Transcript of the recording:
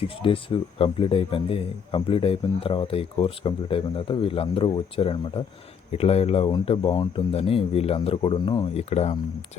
6 days complete అయిపోయింది. Complete అయిపోయిన తర్వాత, ఈ కోర్స్ కంప్లీట్ అయిపోయిన తర్వాత వీళ్ళందరూ వచ్చారనమాట. ఇట్లా ఇలా ఉంటే బాగుంటుందని వీళ్ళందరూ కూడాను ఇక్కడ.